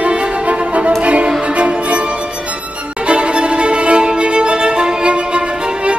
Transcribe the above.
(no speech)